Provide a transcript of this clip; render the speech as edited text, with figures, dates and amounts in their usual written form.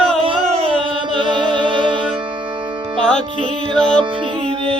পাখিরা ফিরে।